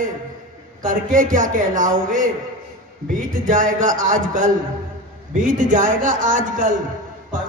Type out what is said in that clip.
करके क्या कहलाओगे। बीत जाएगा आजकल, बीत जाएगा आजकल। पर।